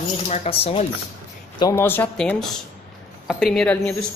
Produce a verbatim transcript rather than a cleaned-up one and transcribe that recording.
Linha de marcação ali. Então nós já temos a primeira linha do